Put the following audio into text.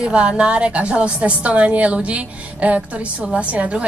Nárek a žalostné stonanie ľudí, ktorí sú vlastne na druhej.